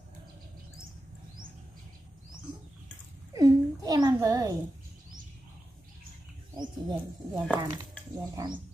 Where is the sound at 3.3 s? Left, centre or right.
Centre.